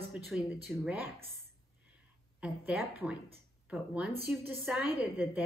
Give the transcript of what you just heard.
Between the two racks at that point. But once you've decided that